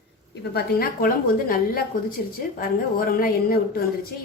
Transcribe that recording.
இப்போ பார்த்தீங்கன்னா குழம்பு வந்து நல்லா கொதிச்சிருச்சு. பாருங்கள், ஓரம்லாம் எண்ணெய் விட்டு வந்துருச்சு.